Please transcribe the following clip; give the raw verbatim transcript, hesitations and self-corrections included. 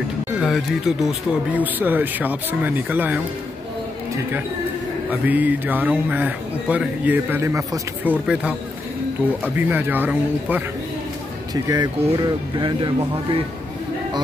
जी तो दोस्तों अभी उस शॉप से मैं निकल आया हूँ, ठीक है। अभी जा रहा हूँ मैं ऊपर। ये पहले मैं फर्स्ट फ्लोर पे था, तो अभी मैं जा रहा हूँ ऊपर, ठीक है। एक और ब्रांड है वहाँ पे।